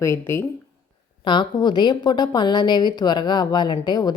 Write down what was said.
పోయిద్ది. నాకు ఉదయం పూట పనులు అనేవి త్వరగా అవ్వాలంటే.